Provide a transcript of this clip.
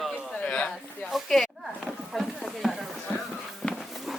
Okay.